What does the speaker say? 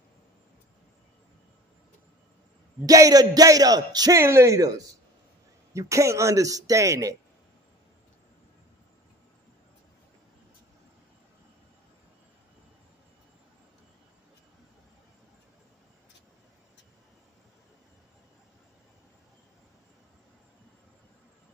Data, data, cheerleaders. You can't understand it.